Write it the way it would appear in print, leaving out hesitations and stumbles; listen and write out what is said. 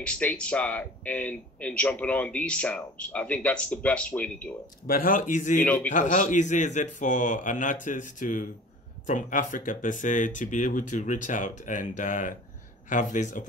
Stateside and jumping on these sounds. I think that's the best way to do it. But how easy is it for an artist from Africa per se to be able to reach out and have this